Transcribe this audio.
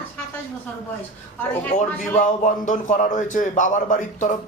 27 বছর বয়স। ওর বিবাহ বন্ধন করা রয়েছে বাবার বাড়ির তরফ।